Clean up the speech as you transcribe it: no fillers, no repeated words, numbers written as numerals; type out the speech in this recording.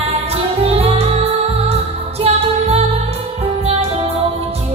Chiếc lá trong mắt.